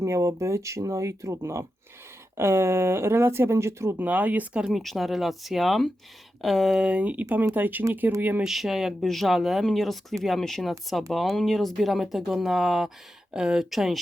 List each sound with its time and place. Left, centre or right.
0.0 s speech: right
3.9 s speech: centre
4.7 s speech: centre
6.8 s speech: centre
8.4 s speech: centre